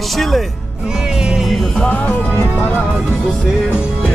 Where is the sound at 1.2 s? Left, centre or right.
Centre.